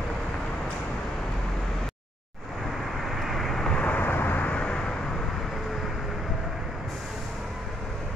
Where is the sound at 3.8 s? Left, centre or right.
Left; by 5.2 s centre.